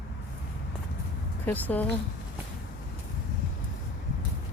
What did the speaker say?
그래서.